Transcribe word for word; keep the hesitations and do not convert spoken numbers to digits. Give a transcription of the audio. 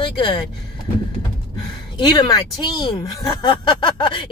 Good. Even my team.